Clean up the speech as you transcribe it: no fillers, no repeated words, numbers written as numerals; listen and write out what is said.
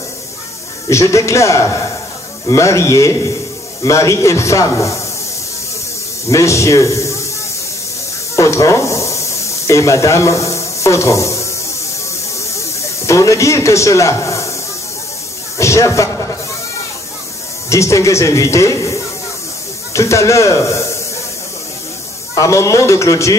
Je déclare mariés, mari et femme, Monsieur Autran et Madame Autran. Pour ne dire que cela, chers parents, distingués invités, tout à l'heure, à mon mot de clôture,